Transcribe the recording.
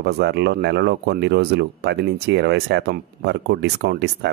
బజార్లో నెలలో కొన్ని రోజులు 10 నుంచి 20% వరకు డిస్కౌంట్ ఇస్తారు.